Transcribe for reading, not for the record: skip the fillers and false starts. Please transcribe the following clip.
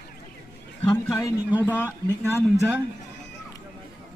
Kam ka·e neng·oba neng·a mingja.